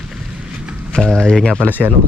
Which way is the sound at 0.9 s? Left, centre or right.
Centre.